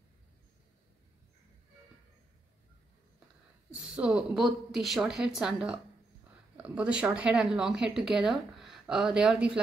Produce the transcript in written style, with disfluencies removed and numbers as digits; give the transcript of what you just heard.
So both the short heads and both the short head and long head together, they are the